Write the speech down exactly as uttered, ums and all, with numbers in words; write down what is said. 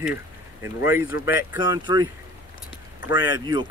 Here in Razorback country, grab you a